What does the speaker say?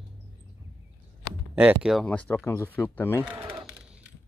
É, aqui ó, nós trocamos o filtro também.